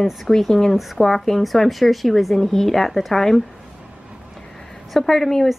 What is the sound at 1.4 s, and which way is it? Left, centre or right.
Speech, centre.